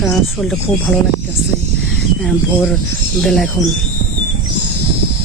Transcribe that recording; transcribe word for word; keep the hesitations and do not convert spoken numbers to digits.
শরীরটা খুব ভালো লাগতেছে ভোর বেলা এখন।